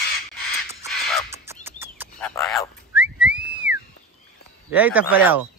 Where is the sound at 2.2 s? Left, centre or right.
Centre.